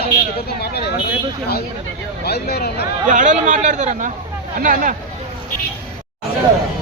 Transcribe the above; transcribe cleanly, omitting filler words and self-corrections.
ఈ ఆడవాళ్ళు మాట్లాడతారన్న. అన్న అన్న.